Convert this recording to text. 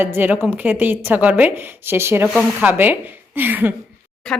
যেরকম খেতে ইচ্ছা করবে সে সেরকম খাবে।